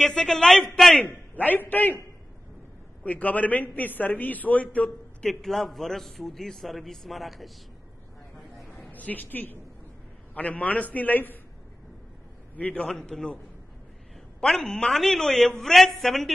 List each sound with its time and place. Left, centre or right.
0.0 s a woman's voice: centre
1.0 s a man's voice: left
3.0 s a man's voice: left
5.2 s a man's voice: centre
8.9 s a woman's voice: left
12.5 s a man's voice: left
12.8 s a woman's voice: centre
14.4 s a woman's voice: centre